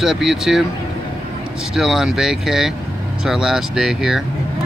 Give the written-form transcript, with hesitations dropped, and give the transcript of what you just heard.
What's up, YouTube? Still on vacay. It's our last day here.